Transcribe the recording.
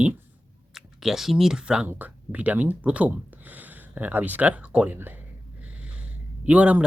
Casimir Frank vitamin প্রথম আবিষ্কার করেন। এবার আমরা